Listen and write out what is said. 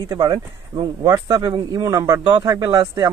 নিতে পারেন। এবং হোয়াটসঅ্যাপ এবং ইমো নাম্বার দেওয়া থাকবে লাস্টে।